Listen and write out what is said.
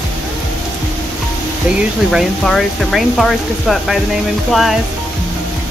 They're usually rainforest, and rainforest, guess what, by the name implies,